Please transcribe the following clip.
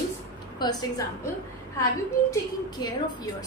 First example, have you been taking care of yourself?